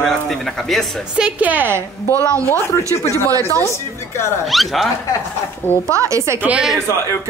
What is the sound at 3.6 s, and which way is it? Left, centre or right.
Speech, left.